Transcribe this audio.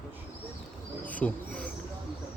Su.